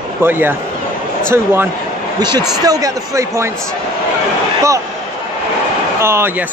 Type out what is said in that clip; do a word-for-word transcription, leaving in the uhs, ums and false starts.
But yeah, two one. We should still get the three points. But, oh yes.